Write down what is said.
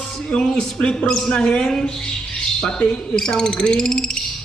Yung split bronze na hen, pati isang green.